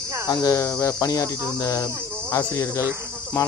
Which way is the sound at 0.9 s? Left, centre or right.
Left.